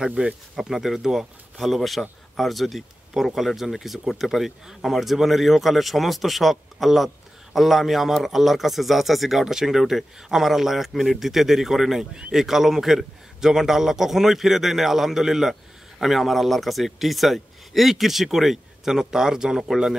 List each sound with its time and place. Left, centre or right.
0.2 s speech: right
0.6 s a man's voice: centre